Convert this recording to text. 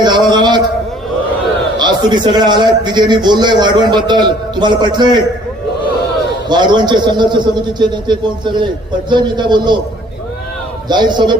गावागावात? आज तुम्ही सगळे आलात, मी जे मी बोललोय वाढवणबद्दल तुम्हाला पटलंय? वाढवणचे संघर्ष समितीचे नेते कोण सगळे, पटलंय मी काय बोललो जाहीर सभेत?